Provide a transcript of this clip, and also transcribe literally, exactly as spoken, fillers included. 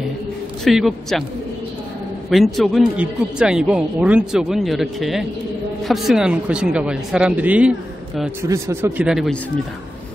출국장, 왼쪽은 입국장이고 오른쪽은 이렇게 탑승하는 곳인가 봐요. 사람들이 어, 줄을 서서 기다리고 있습니다.